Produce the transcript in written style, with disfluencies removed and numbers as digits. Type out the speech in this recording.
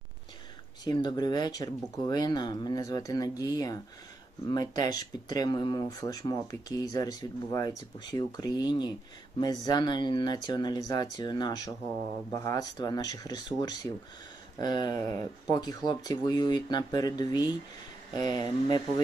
Всім добрий вечір, Буковина. Мене звати Надія. Ми теж підтримуємо флешмоб, який зараз відбувається по всій Україні. Ми за націоналізацію нашого багатства, наших ресурсів. Поки хлопці воюють на передовій, ми повинні.